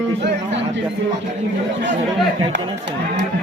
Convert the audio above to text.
हाथ धरो काई टेंशन।